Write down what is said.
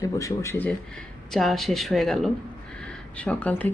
বসে বসে যে চা শেষ হয়ে গেল সকাল থেকে।